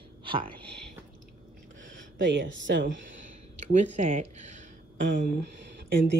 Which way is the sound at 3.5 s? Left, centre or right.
Right.